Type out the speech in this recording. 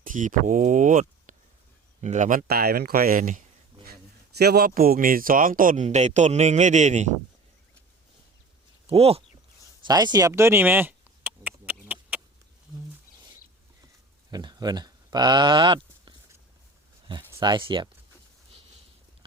ที่โพด แล้วมันตายมันค่อยแอนนี่ เสื้อว่าปลูกนี่สองต้นได้ต้นหนึ่งเลยเด้นี่ โอ้ สายเสียบด้วยนี่แม่ เอิ้นน่ะเอิ้นน่ะปาด สายเสียบ